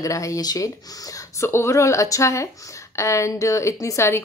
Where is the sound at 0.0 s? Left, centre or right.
Left.